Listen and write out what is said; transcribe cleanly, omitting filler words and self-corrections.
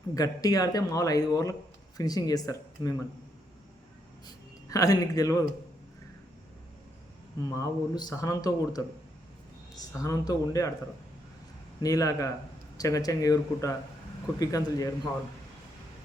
గట్టిగా ఆడితే మా వాళ్ళు 5 ఓవర్లకు ఫినిషింగ్ చేస్తారు మిమ్మల్ని. అది నీకు తెలియదు. మా వాళ్ళు సహనంతో కొడతారు, సహనంతో ఉండి ఆడతారు. నీలాగా చెంగ చెంగ ఎగురుకుంటా కుప్పి గంతులు చేయరు మా వాళ్ళు.